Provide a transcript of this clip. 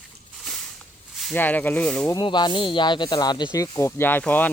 ยายแล้วก็ลืมแล้วโอ้เมื่อวานนี้ยายไปตลาดไปซื้อกบยายพร